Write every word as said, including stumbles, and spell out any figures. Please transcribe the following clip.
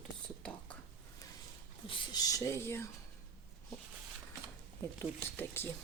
Ось отак. Ось ще є. Оп. І тут такі.